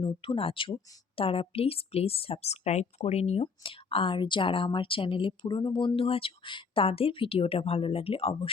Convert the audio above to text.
নতুন আছো তারা please please subscribe করে নিও। আর যারা আমার চ্যানেলে পুরনো বন্ধু আছো তাদের ভিডিওটা ভালো লাগলে অবশ্যই।